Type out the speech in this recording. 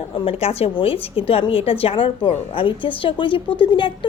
মানে কাঁচা মরিচ। কিন্তু আমি এটা জানার পর আমি চেষ্টা করি যে প্রতিদিন একটা।